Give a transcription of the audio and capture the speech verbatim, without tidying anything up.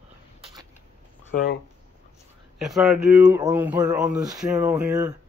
So, if I do, I'm gonna put it on this channel here.